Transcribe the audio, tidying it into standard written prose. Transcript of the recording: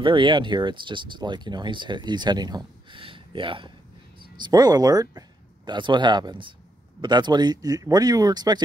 Very end here, it's just like, you know, he's heading home. Yeah. Spoiler alert, that's what happens. But that's what do you expecting?